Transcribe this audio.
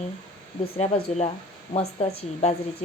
दुसऱ्या बाजूला मस्त अशी बाजरीची.